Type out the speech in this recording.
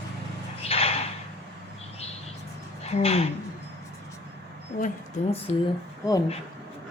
หุ้น โอ้ย ตัวหนังสืออ่อน